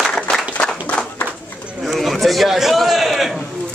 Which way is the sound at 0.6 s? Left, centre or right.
Centre.